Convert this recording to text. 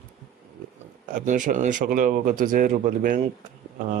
আপনারা সকলে অবগত যে রূপালী ব্যাংক।